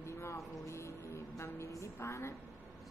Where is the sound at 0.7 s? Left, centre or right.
Left.